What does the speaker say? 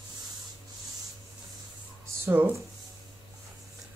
So.